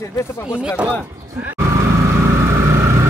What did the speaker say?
Ini tuh.